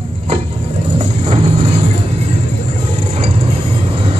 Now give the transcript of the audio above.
(no speech)